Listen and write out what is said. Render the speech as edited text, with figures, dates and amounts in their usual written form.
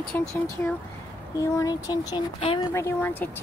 Attention too? You want attention? Everybody wants attention.